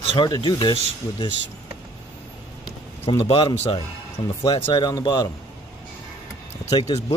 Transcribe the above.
It's hard to do this with this from the bottom side, from the flat side on the bottom. I'll take this blue.